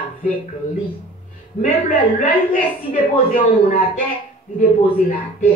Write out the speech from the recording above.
Avèk li. Menm lè l resi depoze yon moun atè, li depoze l atè.